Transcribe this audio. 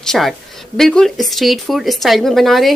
चाट। बिल्कुल street food style में बना रहे।